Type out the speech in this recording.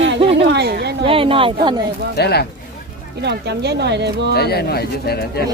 ยายน้อย ยายน้อย ยายน้อยตัวนี้ ได้ล่ะ พี่น้องจำยายน้อยได้บ่ ได้ยายน้อยอยู่ไสล่ะยาย